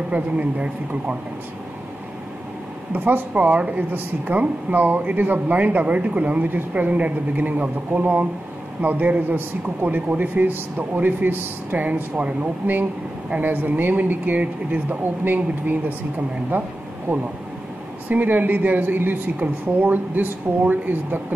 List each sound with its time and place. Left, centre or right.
0.1 s speech: right
2.9 s a woman's voice: right
13.4 s a woman's voice: right